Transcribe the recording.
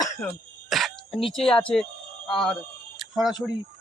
নিচেই আছে। আর সরাসরি।